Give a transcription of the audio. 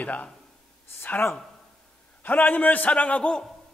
사랑. 하나님을 사랑하고.